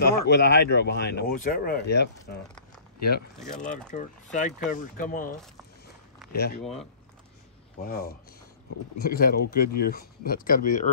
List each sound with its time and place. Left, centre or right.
0.0 s speech: left
4.4 s speech: left
7.8 s speech: left